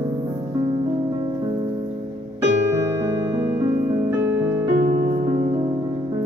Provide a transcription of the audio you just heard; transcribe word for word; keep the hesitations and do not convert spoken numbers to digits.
(no speech)